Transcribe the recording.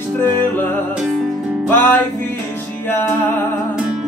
Estrelas vai vigiar.